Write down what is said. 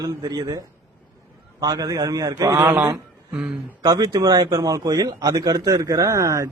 தெரியுது, பார்க்கறதுக்கு அருமையா இருக்கு. பாலம். கவி திம்மராய பெருமாள் கோயில். அதுக்கு அடுத்து இருக்கிற